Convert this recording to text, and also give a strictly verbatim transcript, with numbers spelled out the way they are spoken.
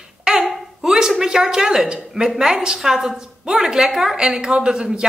En hoe is het met jouw challenge? Met mij gaat het behoorlijk lekker en ik hoop dat het met jou